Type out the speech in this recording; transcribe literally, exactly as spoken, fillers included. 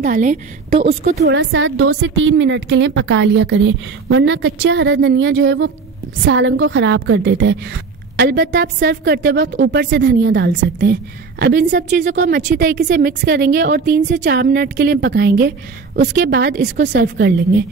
डालें तो उसको थोड़ा सा दो से तीन मिनट के लिए पका लिया करें, वरना कच्चा हरा धनिया जो है वो सालन को ख़राब कर देता है। अलबत्ता आप सर्व करते वक्त ऊपर से धनिया डाल सकते हैं। अब इन सब चीज़ों को हम अच्छी तरीके से मिक्स करेंगे और तीन से चार मिनट के लिए पकाएंगे। उसके बाद इसको सर्व कर लेंगे।